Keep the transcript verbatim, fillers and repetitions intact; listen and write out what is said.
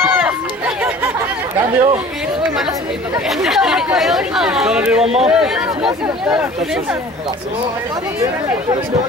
Cambio. Do you want to do one more?